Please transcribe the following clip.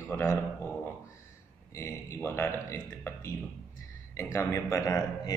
Mejorar o igualar este partido. En cambio, para